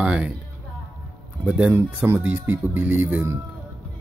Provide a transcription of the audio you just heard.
But then some of these people believe in